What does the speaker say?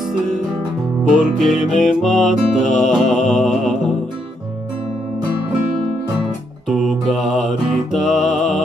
Porque me mata tu carita.